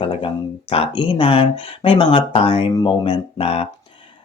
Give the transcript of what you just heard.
Talagang kainan. May mga time, moment na.